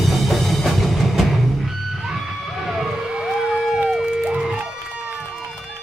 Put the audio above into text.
(no speech)